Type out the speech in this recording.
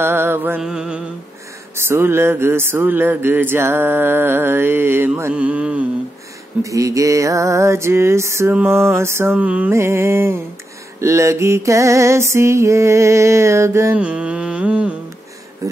सावन सुलग सुलग जाए मन, भीगे आज इस मौसम में लगी कैसी ये अगन।